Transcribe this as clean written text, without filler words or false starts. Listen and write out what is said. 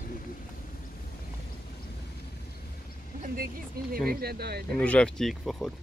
Він такий смішний виглядає. Він уже втік, походу.